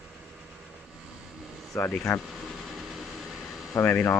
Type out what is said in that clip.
สวัสดีครับ พ่อแม่พี่น้อง